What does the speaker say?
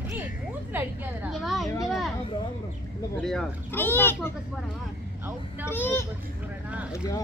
ஏய், மூஞ்சில அடிக்காதடா. இங்க வா, இங்க வா. சரியா? Out of focus போறவா? Out of focus போறனா? ஓகேவா?